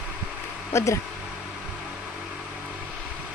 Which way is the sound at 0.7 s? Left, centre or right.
Left.